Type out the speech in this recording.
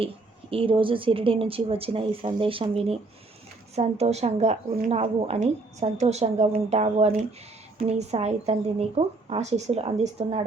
ఈరోజు షిరిడి నుంచి వచ్చిన ఈ సందేశం విని సంతోషంగా ఉన్నావు అని, సంతోషంగా ఉంటావు అని నీ సాయి తండ్రి నీకు ఆశీస్సులు అందిస్తున్నాడు.